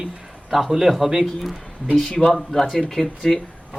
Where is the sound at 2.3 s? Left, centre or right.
Centre.